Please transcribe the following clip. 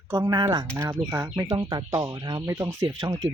กล้องหน้าหลังนะครับ ลูกค้าไม่ต้องตัดต่อนะครับ ไม่ต้องเสียบช่องจุด